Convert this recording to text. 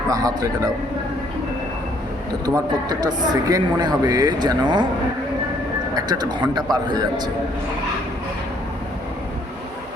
বা হাত রেখে দাও, তো তোমার প্রত্যেকটা সেকেন্ড মনে হবে যেন একটা একটা ঘন্টা পার হয়ে যাচ্ছে।